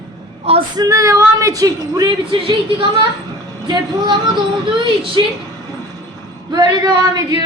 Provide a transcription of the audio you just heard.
Aslında devam edecektik. Burayı bitirecektik ama depolama dolduğu için böyle devam ediyoruz.